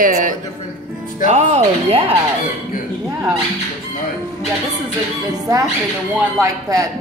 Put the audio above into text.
All the different steps. Oh, yeah. Good, good. Yeah. Looks nice. Yeah, this is exactly the one like that.